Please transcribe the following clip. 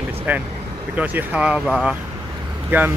This end because you have.